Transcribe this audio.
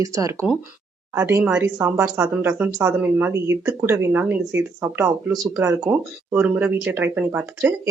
டேஸ்ட்டாக இருக்கும். அதே மாதிரி சாம்பார் சாதம், ரசம் சாதம் இந்த மாதிரி எது கூட வேணாலும் நீங்கள் சேர்த்து சாப்பிட்டா அவ்வளோ சூப்பராக இருக்கும். ஒரு முறை வீட்டில் ட்ரை பண்ணி பார்த்துட்டு.